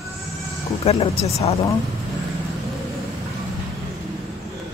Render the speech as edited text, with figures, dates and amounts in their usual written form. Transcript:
குக்கரில் வச்ச சாதம்.